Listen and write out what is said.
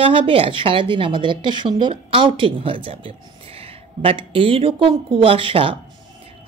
হবে আর সারাদিন আমাদের একটা সুন্দর আউটিং হয়ে যাবে। বাট এইরকম কুয়াশা।